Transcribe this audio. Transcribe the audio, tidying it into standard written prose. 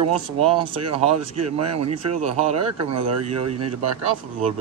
Once in a while, see how hot it's getting, man. When you feel the hot air coming out of there, you know you need to back off of it a little bit.